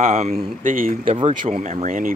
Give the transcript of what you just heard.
The virtual memory, any